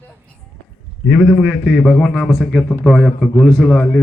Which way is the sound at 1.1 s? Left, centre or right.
Centre.